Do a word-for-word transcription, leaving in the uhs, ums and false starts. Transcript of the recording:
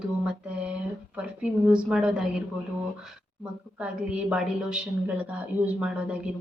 ಮತ್ತು perfume use ಮಾಡೋದಾಗಿರ್ಬೋದು, ಮುಖಕ್ಕಾಗಲಿ body ಲೋಷನ್ಗಳ್ಗೆ use ಮಾಡೋದಾಗಿರ್ಬೋದು.